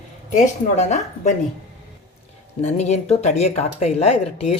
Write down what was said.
Taste ನೋಡೋಣ ಬನ್ನಿ. ನನಗಂತೂ ತಡೆಯೋಕ್ಕಾಗ್ತಾಯಿಲ್ಲ ಇದರ ಟೇಸ್ಟ್.